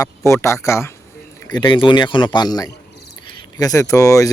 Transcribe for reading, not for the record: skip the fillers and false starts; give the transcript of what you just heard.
প্রাপ্য টাকা এটা কিন্তু উনি এখনও পান নাই, ঠিক আছে। তো এই।